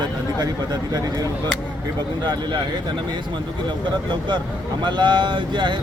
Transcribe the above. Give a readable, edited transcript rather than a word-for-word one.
अधिकारी, पदाधिकारी जे लोक हे बघून राहिलेले आहे, त्यांना मी हेच म्हणतो की लवकरात लवकर आम्हाला जे आहे.